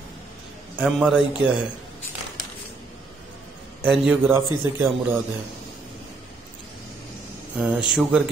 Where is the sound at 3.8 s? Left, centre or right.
Centre.